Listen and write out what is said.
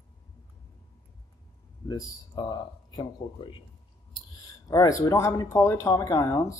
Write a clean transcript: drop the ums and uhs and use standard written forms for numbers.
This chemical equation. All right, so we don't have any polyatomic ions.